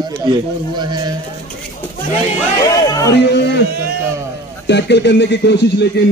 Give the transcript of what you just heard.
के लिए। और ये टैकल करने की कोशिश, लेकिन।